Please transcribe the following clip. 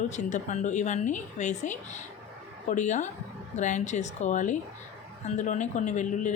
చింతపండు ఇవన్నీ వేసి పొడిగా గ్రైండ్ చేసుకోవాలి. అందులోనే కొన్ని వెల్లుల్లి.